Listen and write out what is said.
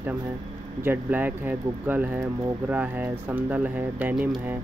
है, jet black है, गुग्गल है, मोगरा है, संदल है, डेनिम है।